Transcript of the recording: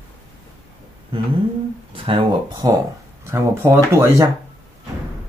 嗯，踩我炮，踩我炮，躲一下。